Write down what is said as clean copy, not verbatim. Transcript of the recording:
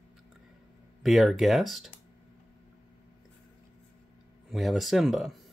Be Our Guest. We have a Simba.